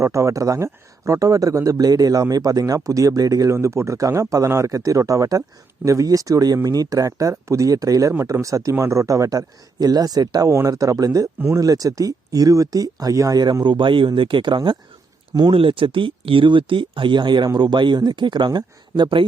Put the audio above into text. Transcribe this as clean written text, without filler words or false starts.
Rotavator தாங்க. ரொட்டோவேட்டருக்கு வந்து blade எல்லாமே பார்த்தீங்கன்னா புதிய பிளேடுகள் வந்து போட்டிருக்காங்க. 16 கத்தி ரொட்டோவேட்டர். இந்த விஎஸ்டியுடைய மினி டிராக்டர், புதிய ட்ரெய்லர் மற்றும் சக்திமான் ரொட்டோவேட்டர் எல்லா செட்டாக ஓனர் தரப்புலேருந்து 3,25,000 ரூபாய் வந்து கேட்குறாங்க. 3,25,000 ரூபாய் வந்து கேட்குறாங்க. இந்த ப்ரைஸ்.